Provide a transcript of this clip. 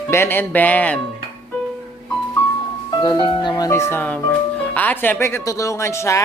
Ben and Ben. Galing naman ni Summer. At syempre, tutulungan siya.